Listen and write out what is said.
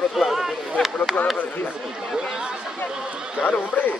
Por otro lado, por otro lado. Claro, hombre.